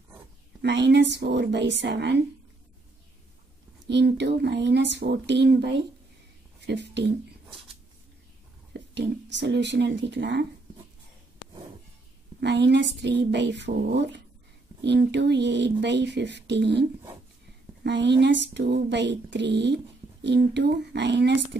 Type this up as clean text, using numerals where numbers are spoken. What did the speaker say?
Minus 4 by 7 into minus 14 by 15. 15. Solution எழுதிக்கலாம். Minus 3 by 4 into 8 by 15 minus 2 by 3 into minus 3.